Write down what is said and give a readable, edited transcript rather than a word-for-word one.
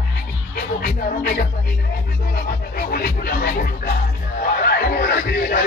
Warai.